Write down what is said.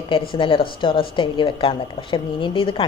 അരച്ച് നല്ല റെസ്റ്റോറൻറ്റ് സ്റ്റൈലിൽ വെക്കാമെന്നൊക്കെ. പക്ഷേ മീനിന്റെ ഇത്.